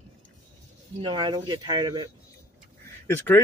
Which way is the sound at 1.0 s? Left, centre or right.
Centre.